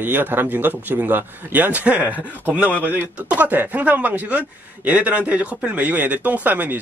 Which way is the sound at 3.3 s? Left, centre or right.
Right.